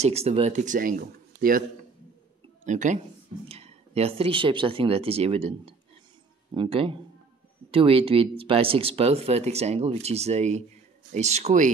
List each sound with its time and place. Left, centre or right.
0.0 s speech: right
2.6 s speech: right